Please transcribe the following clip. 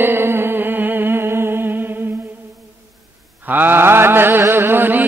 हाल।